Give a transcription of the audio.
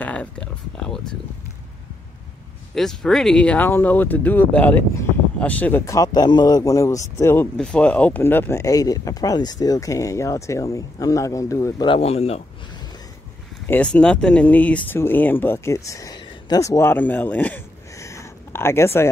I've got a flower too. It's pretty. I don't know what to do about it. I should have caught that mug when it was still, before it opened up and ate it. I probably still can. Y'all tell me. I'm not going to do it, but I want to know. It's nothing in these two end buckets. That's watermelon. I guess I